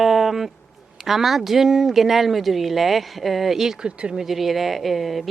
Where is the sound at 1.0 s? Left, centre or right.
Centre.